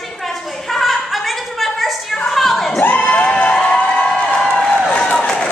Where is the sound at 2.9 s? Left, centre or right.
Left.